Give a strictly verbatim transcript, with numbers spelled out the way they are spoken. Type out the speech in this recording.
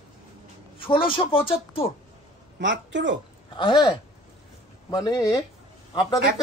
ষোলোশো পঁচাত্তর। মাত্র? হ্যাঁ, মানে আপনাদের।